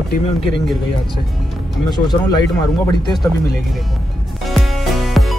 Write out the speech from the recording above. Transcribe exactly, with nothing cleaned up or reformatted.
में उनकी रिंग गिर गई हाथ से। अब मैं सोच रहा हूँ लाइट मारूंगा बड़ी तेज तभी मिलेगी। देखो।